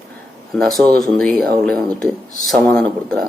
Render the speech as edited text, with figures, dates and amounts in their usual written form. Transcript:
அந்த அசோக சுந்தரி அவர்களை வந்துட்டு சமாதானப்படுத்துகிறாங்க.